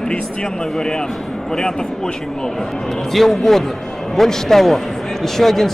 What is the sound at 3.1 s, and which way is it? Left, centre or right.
A man's voice, centre.